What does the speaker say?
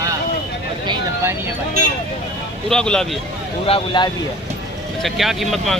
हाँ, और कहीं धब्बा नहीं है भाई, पूरा गुलाबी है, पूरा गुलाबी है। अच्छा, क्या कीमत मांग?